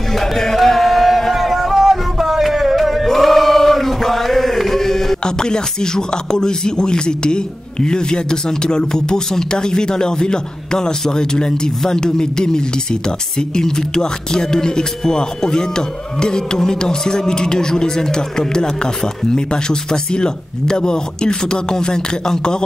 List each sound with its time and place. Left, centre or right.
0.2 s a sound: centre
3.1 s chant: centre
5.2 s speech: left